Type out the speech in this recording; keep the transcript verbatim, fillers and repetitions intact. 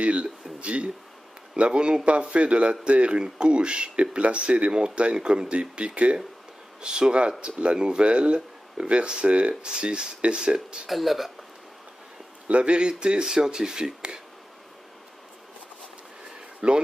Il dit: N'avons-nous pas fait de la terre une couche et placé les montagnes comme des piquets? Sourate la Nouvelle, versets six et sept. النبأ. La vérité scientifique. L'on